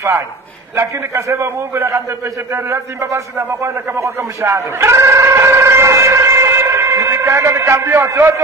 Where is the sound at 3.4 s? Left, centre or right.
Right.